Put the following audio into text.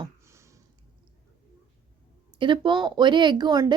ഇതിപ്പോൾ ഒരു എഗ്ഗ് കൊണ്ട്